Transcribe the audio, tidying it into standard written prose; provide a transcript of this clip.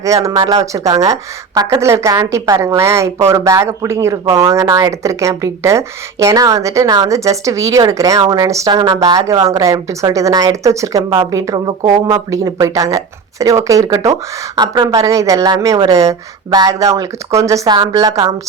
அந்த மாதிரிலாம் வச்சுருக்காங்க. பக்கத்தில் இருக்க ஆன்ட்டி பாருங்களேன், இப்போ ஒரு பேக்கை பிடுங்கிருப்பாங்க, நான் எடுத்திருக்கேன் அப்படின்ட்டு. ஏன்னா வந்துட்டு நான் வந்து ஜஸ்ட் வீடியோ எடுக்கிறேன், அவங்க நினச்சிட்டாங்க நான் பேக்கை வாங்குறேன் அப்படின்னு சொல்லிட்டு, இதை நான் எடுத்து வச்சிருக்கேன்பா அப்படின்ட்டு ரொம்ப கோவமாக பிடிங்கின்னு போயிட்டாங்க. சரி ஓகே இருக்கட்டும். அப்புறம் பாருங்கள், இது எல்லாமே ஒரு பேக் தான். உங்களுக்கு கொஞ்சம் சாம்பிளாக காமிச்சு.